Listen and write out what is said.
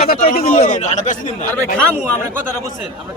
আর ভাই খামু, আমরা কথাটা বলছেন। আমরা।